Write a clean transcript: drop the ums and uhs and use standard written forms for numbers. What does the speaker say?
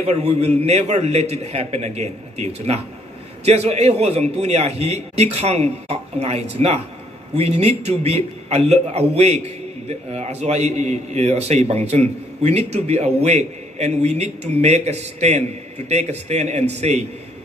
We will never let it happen again ati chu na. Che so ei ho jong tu nia hi i khang ngai chu na. We need to be awake. Azwa I say bang chun, we need to be awake and we need to make a stand, to take a stand and say.